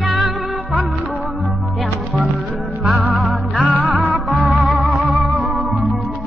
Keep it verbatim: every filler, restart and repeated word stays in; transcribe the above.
យ៉ាងប៉ុនហួងទាំងប៉ុន្មានណាបង។